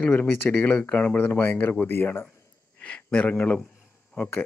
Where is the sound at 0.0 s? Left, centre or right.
Left.